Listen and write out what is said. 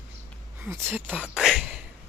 Оце так.